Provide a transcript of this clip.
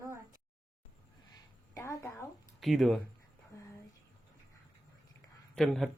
দাও দাও। কি দেবো? চল হাট।